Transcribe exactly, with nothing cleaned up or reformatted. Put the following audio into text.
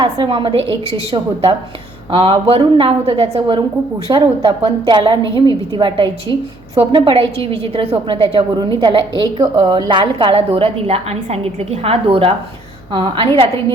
आश्रमामध्ये एक शिष्य होता, वरुण नाव होतं त्याचं. वरुण खूप हुशार होता, पण त्याला नेहमी भीती वाटायची, स्वप्न पडायची, विचित्र स्वप्न. त्याच्या गुरूंनी त्याला एक लाल काळा दोरा दिला आणि सांगितलं की हा दोरा आणि रात्री.